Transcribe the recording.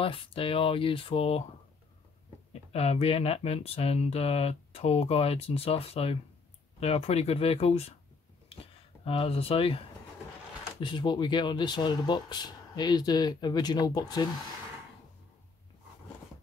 Life. They are used for reenactments and tour guides and stuff, so they are pretty good vehicles. As I say, this is what we get on this side of the box. It is the original boxing.